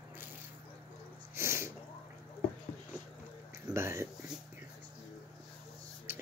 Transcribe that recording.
But